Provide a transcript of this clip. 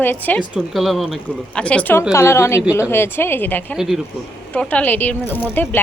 হয়েছে। Stone colour অনেকগুলো। আচ্ছা, স্টোন কালার অনেকগুলো হয়েছে। এই যে দেখেন, এডির উপর। টোটাল এডির মধ্যে ব্ল্যাক।